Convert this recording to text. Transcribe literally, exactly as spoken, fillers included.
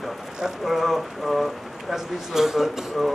Uh, uh, as this uh, the, uh,